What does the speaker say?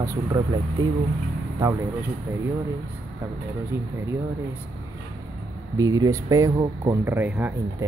Azul reflectivo, tableros superiores, tableros inferiores, vidrio espejo con reja interna.